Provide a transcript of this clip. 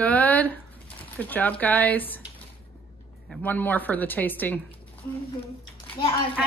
Good. Good job, guys. And one more for the tasting.